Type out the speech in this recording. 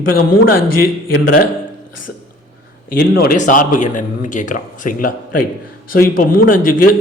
இப்போ இங்கே 3 5 என்ற என்னுடைய சார்பு என்னன்னு கேட்குறான். சரிங்களா? ரைட். ஸோ இப்போ 3 5க்கு